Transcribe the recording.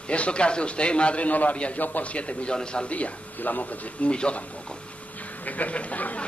Eso que hace usted, madre, no lo haría yo por 7 millones al día. Y la monja dice, ni yo tampoco.